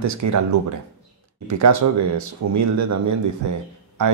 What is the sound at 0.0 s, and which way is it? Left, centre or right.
Speech, right.